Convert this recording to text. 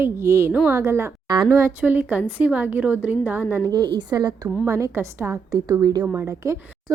ಏನೂ ಆಗಲ್ಲ. ನಾನು ಆ್ಯಕ್ಚುಲಿ ಕನ್ಸೀವ್ ಆಗಿರೋದ್ರಿಂದ ನನಗೆ ಈ ಸಲ ತುಂಬಾ ಕಷ್ಟ ಆಗ್ತಿತ್ತು ವಿಡಿಯೋ ಮಾಡೋಕ್ಕೆ. ಸೊ.